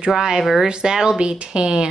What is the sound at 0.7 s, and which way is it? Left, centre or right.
Speech, centre.